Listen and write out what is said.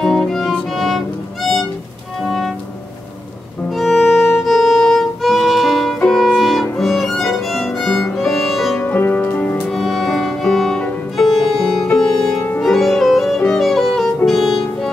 (no speech)